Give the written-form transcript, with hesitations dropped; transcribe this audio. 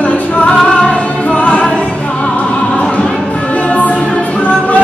I try, cry, cry. It only hurts when I